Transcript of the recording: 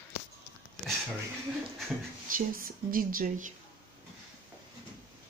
Sorry. Чес диджей.